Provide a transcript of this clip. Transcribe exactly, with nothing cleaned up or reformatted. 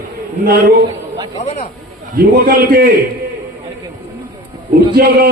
ఉన్నారు. యువకులకి ఉద్యోగాలు.